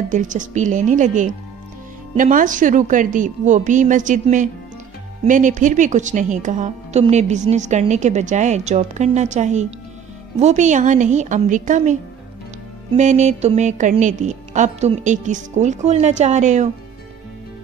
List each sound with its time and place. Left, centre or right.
0.1 s speech: right